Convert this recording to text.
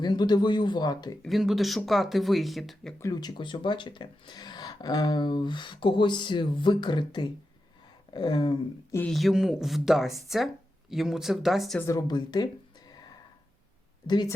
Він буде воювати, він буде шукати вихід, як ключик, ось бачите, когось викрити. І йому це вдасться зробити. Дивіться.